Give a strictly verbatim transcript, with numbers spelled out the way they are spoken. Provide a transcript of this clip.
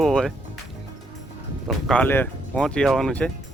હોય તો કાલે પહોંચી આવવાનું છે.